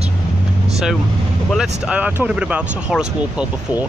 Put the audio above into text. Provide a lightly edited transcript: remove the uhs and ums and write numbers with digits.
So, well, I've talked a bit about Horace Walpole before.